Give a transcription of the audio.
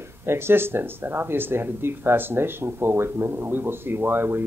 existence. That obviously had a deep fascination for Whitman, and we will see why we